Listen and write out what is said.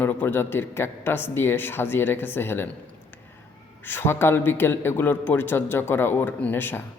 প্রজাতির ক্যাকটাস দিয়ে সাজিয়ে রেখেছে হেলেন। সকাল বিকেল এগুলোর পরিচর্যা করা ওর নেশা।